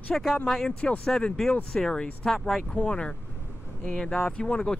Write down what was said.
Check out my MT-07 build series, top right corner. And if you want to go